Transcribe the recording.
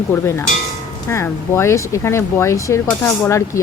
করবে না। হ্যাঁ, বয়স, এখানে বয়সের কথা বলার কি।